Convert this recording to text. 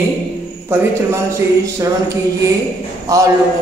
पवित्र मन से श्रवण कीजिए और लोगों।